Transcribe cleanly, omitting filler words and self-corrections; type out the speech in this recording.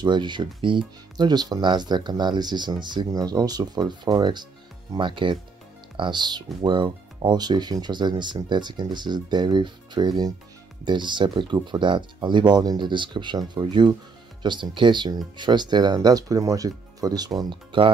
Where you should be, not just for Nasdaq analysis and signals, also for the Forex market as well. Also, if you're interested in synthetic indices, Deriv trading, there's a separate group for that. I'll leave all in the description for you, just in case you're interested. And that's pretty much it for this one, guys.